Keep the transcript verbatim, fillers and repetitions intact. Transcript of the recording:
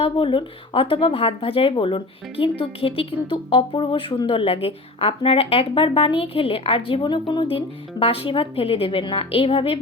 বলুন অথবা ভাত ভাজাই বলুন, কিন্তু খেতে কিন্তু অপূর্ব সুন্দর লাগে। আপনারা একবার বানিয়ে খেলে আর জীবনে কোনো দিন বাসি ভাত ফেলে দেবেন না। এইভাবে।